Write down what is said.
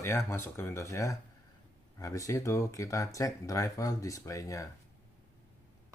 Ya, masuk ke Windows ya. Habis itu kita cek driver displaynya.